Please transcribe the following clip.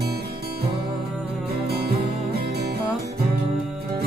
(no speech)